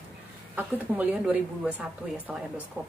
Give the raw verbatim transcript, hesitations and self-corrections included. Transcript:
Aku itu pemulihan dua ribu dua puluh satu ya setelah endoskopi.